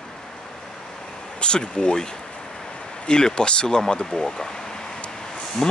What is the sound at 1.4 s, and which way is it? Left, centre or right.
Speech, left.